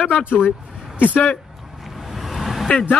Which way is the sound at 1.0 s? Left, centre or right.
Left.